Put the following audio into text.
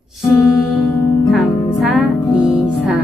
C 3 4 2 4.